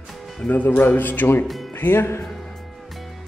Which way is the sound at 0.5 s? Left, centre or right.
Left.